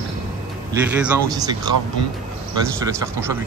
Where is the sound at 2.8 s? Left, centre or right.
Centre.